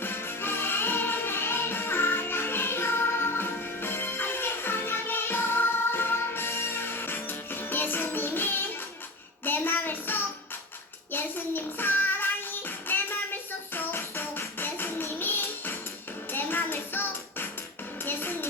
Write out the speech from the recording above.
매일매일 찬양해요. 함께 찬양해요. 예수님이 내 맘을 쏙, 예수님 사랑이 내 맘을 쏙쏙쏙, 예수님이 내 맘을 쏙, 예수님.